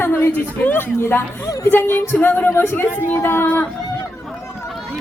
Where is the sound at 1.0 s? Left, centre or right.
Left.